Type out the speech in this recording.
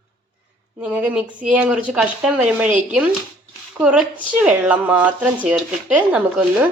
നിങ്ങൾക്ക് മിക്സ് ചെയ്യാൻ കുറച്ച് കഷ്ടം വരുമ്പോഴേക്കും കുറച്ച് വെള്ളം മാത്രം ചേർത്തിട്ട് നമുക്കൊന്ന്